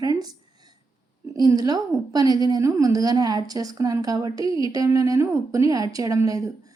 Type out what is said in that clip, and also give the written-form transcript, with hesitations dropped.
Friends, ఇందులో ఉప్పు అనేది నేను ముందుగానే యాడ్ చేసుకున్నాను కాబట్టి ఈ టైంలో నేను ఉప్పుని యాడ్ చేయడం లేదు.